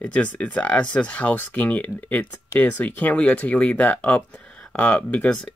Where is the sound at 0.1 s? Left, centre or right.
Left.